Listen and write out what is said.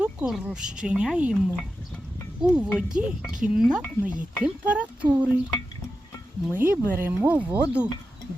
Цукор розчиняємо у воді кімнатної температури. Ми беремо воду.